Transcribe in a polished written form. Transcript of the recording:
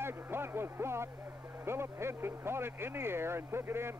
Punt was blocked. Philip Henson caught it in the air and took it in.